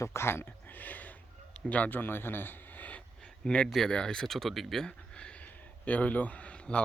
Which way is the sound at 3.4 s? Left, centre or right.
Centre.